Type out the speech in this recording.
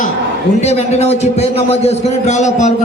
ఉంటే వెంటనే వచ్చి పేరు నమోదు చేసుకుని డ్రాలో పాల్గొ.